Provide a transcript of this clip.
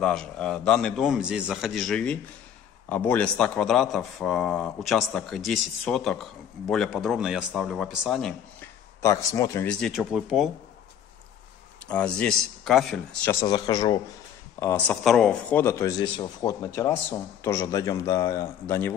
Данный дом здесь заходи, живи. Более 100 квадратов, участок 10 соток. Более подробно я оставлю в описании. Так, смотрим, везде теплый пол. Здесь кафель. Сейчас я захожу со второго входа, то есть здесь вход на террасу. Тоже дойдем до него.